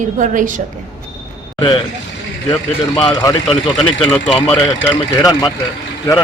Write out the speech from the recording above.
નિર્ભર રહી શકે. જે ફીડરમાં 350 કનેક્શન હતું, અમારે અત્યારે હેરાન માટે હેરાન.